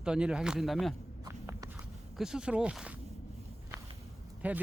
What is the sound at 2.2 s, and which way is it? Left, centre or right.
Speech, centre.